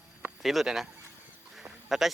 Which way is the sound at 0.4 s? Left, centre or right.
Centre.